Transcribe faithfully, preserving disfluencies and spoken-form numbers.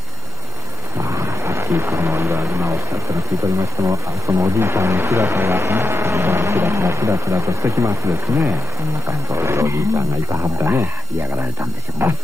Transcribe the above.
まあ、さっきこの今おっしゃったの聞いておりましても、そのおじいちゃんの姿が、ちらちらちらちらとしてきますですね。そんな感じ。そういうおじいちゃんがいたはったね。嫌がられたんでしょうね。